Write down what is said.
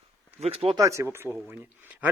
В експлуатації, в обслуговуванні.